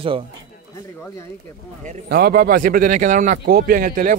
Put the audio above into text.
Eso. No, papá, siempre tenés que dar una copia en el teléfono.